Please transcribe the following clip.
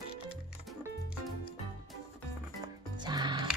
자,